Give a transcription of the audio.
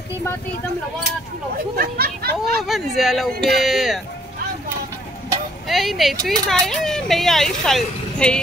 Aw van zia lo ve. Ei nei tui hnai em mai a i hralh thei.